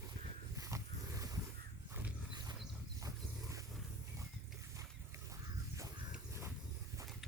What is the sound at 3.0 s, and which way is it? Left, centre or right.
Zipper, right.